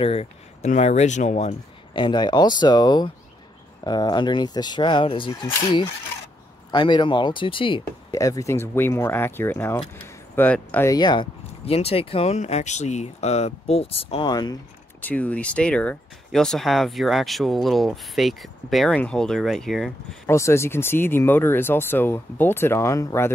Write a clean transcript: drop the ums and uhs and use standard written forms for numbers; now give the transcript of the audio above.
Than my original one. And I also, underneath the shroud, as you can see, I made a Model 2T. Everything's way more accurate now. But yeah, the intake cone actually bolts on to the stator. You also have your actual little fake bearing holder right here. Also, as you can see, the motor is also bolted on rather